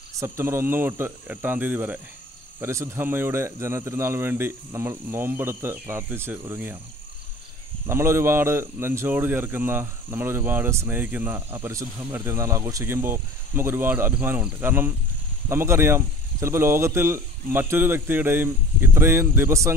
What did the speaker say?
September 1 തൊട്ട് 8-ാം തീയതി വരെ പരിശുദ്ധ അമ്മയുടെ ജനനത്തിരുന്നാളിന് വേണ്ടി നമ്മൾ നോമ്പെടുത്ത് പ്രാർത്ഥിച്ച് ഒരുങ്ങുകയാണ്. നമ്മളൊരുപാട് നെഞ്ചോട് ചേർക്കുന്ന, നമ്മളൊരുപാട് സ്നേഹിക്കുന്ന ആ പരിശുദ്ധ അമ്മയുടെ തിരുനാൾ ആഘോഷിക്കുമ്പോൾ നമുക്കൊരുപാട് അഭിമാനമുണ്ട്. കാരണം നമുക്കറിയാം, ചിലപ്പോൾ ലോകത്തിൽ മറ്റൊരു വ്യക്തിയുടെയും ഇത്രയും ദിവസം